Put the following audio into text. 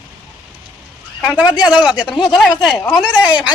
খান্তা ভাত দিয়া জল ভাত দিয়া তোর মুখ জ্বলাই আছে। ওখানে।